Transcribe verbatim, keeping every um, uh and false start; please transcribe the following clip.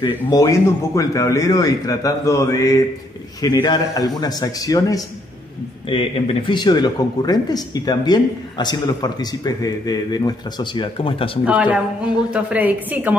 Moviendo un poco el tablero y tratando de generar algunas acciones eh, en beneficio de los concurrentes y también haciéndolos partícipes de, de, de nuestra sociedad. ¿Cómo estás? Un gusto. Hola, un gusto, Freddy. Sí, como